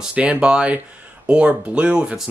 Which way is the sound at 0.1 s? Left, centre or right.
Centre.